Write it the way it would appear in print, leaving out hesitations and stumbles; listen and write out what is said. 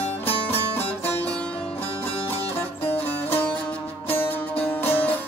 (no speech)